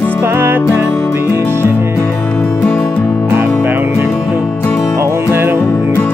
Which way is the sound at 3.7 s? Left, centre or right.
Right.